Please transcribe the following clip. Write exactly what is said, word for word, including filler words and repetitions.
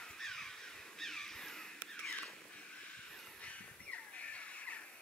(no speech)